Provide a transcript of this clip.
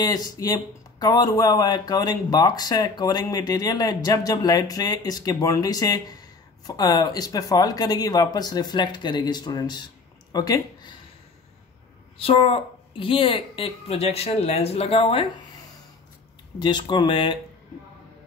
ये कवर हुआ हुआ है, कवरिंग बॉक्स है, कवरिंग मटेरियल है। जब जब लाइट रे इसके बाउंड्री से इस पे फॉल करेगी, वापस रिफ्लेक्ट करेगी स्टूडेंट्स। ओके, सो ये एक प्रोजेक्शन लेंस लगा हुआ है जिसको मैं